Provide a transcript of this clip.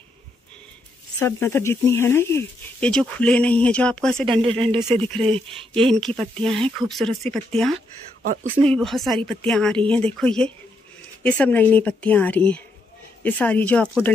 सब, मतलब जितनी है ना ये जो खुले नहीं है, जो आपको ऐसे डंडे डंडे से दिख रहे हैं, ये इनकी पत्तियां हैं, खूबसूरत सी पत्तियां। और उसमें भी बहुत सारी पत्तियां आ रही हैं। देखो ये सब नई नई पत्तियां आ रही हैं, ये सारी जो आपको।